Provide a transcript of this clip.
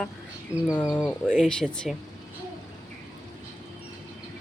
এসেছে।